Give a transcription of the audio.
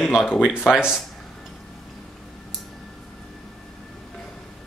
Like a wet face.